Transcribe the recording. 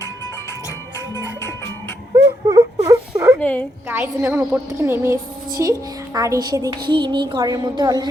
Guys, আমি এখন উপর থেকে নেমে এসেছি আর এসে দেখি ইনি ঘরের মধ্যে অলরেডি।